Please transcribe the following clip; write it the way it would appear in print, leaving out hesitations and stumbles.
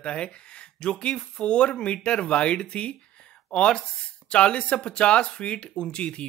है, जो कि 4 मीटर वाइड थी और 40 से 50 फीट ऊंची थी।